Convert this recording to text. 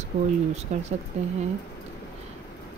इसको यूज़ कर सकते हैं।